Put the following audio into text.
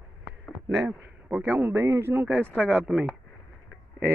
né? Porque é um bem, a gente não quer estragar também.